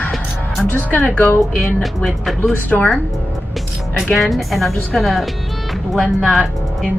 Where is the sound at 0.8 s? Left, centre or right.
Left.